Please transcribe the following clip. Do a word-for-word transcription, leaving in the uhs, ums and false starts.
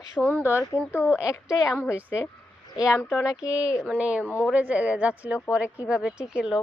সুন্দর, কিন্তু একটাই আম হয়েছে। এই আমটা নাকি মানে মরে যাচ্ছিল, পরে কিভাবে টিকেলো।